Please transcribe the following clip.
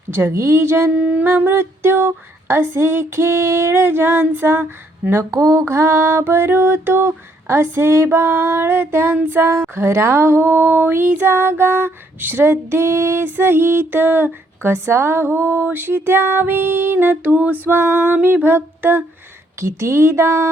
जगी जन्म मृत्यू असे खेळ ज्यांचा, नको घाबरू तू असे बाळ त्यांचा. खरा होई जागा श्रद्धेसहित, कसा होशी त्यावीन तू स्वामी भक्त. कितीदा.